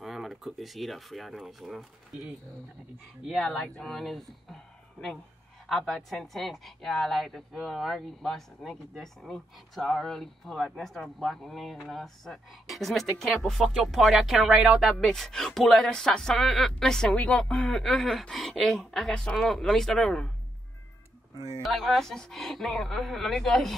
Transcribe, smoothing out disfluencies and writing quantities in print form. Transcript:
I'm about to cook this heat up for y'all niggas, you know? Yeah, I like the one is, nigga. I buy 10 tens. Yeah, I like the feel of argue bosses, niggas dissing me. So I really pull up and start blocking niggas and I suck. It's Mr. Campbell, fuck your party, I can't write out that bitch. Pull out that shot, something, listen, we gon' yeah, I got something, let me start over. Like Russians, nigga, let me go again.